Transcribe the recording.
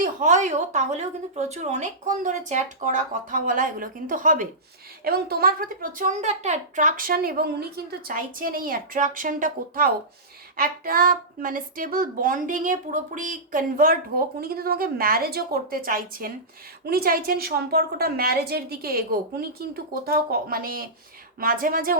হয়ও তাহলেও কিন্তু প্রচুর অনেকক্ষণ ধরে চ্যাট করা, কথা বলা, এগুলো কিন্তু হবে। এবং তোমার প্রতি প্রচণ্ড একটা অ্যাট্রাকশান, এবং উনি কিন্তু চাইছেন এই অ্যাট্রাকশানটা কোথাও একটা মানে স্টেবল বন্ডিংয়ে পুরোপুরি কনভার্ট হোক। উনি কিন্তু তোমাকে ম্যারেজও করতে চাইছেন, উনি চাইছেন সম্পর্কটা ম্যারেজের দিকে এগোক। উনি কিন্তু কোথাও মানে মাঝে মাঝে।